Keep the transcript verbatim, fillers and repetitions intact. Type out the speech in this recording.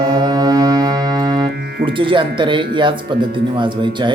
पुढचे जे अंतर आहे याच पद्धतीने वाजवायचे आहे.